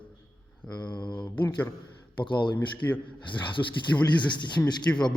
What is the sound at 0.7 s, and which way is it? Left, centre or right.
Speech, left.